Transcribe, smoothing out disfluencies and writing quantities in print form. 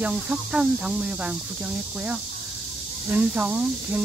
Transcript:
석탄박물관 구경했고요. 은성.